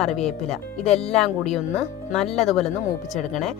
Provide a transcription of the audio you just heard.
കറിവേപ്പില ഇതെല്ലാം കൂടി ഒന്ന് നല്ലതുപോലെ ഒന്ന് മൂപ്പിച്ചെടുക്കണേ.